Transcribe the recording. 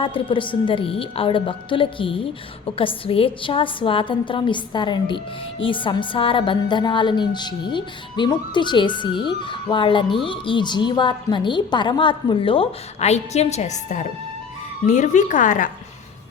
త్రిపుర సుందరి ఆవిడ భక్తులకి ఒక స్వేచ్ఛ స్వాతంత్రం ఇస్తారండి. ఈ సంసార బంధనాల నుంచి విముక్తి చేసి వాళ్ళని, ఈ జీవాత్మని పరమాత్ముల్లో ఐక్యం చేస్తారు. నిర్వికార.